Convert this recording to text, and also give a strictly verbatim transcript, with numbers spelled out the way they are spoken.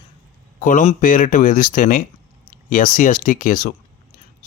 కులం పేరిట వేధిస్తేనే SC ST case.